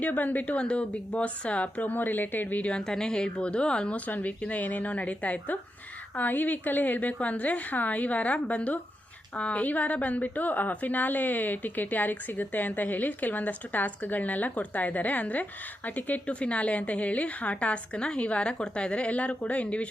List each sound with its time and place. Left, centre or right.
0.0 s a woman's voice: left
2.7 s a woman's voice: centre
4.0 s a woman's voice: left